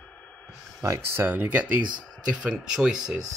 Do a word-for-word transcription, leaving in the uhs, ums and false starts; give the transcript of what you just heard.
Like so, and you get these different choices.